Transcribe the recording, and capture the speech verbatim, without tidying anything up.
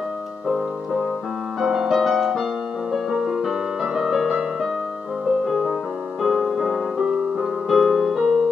(no speech)